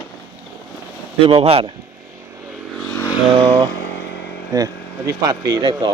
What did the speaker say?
นี่บ่พลาด เออ นี่ อันนี้ฟาดฟรีได้สอง